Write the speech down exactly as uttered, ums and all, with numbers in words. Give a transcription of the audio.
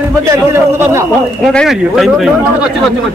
കൈ.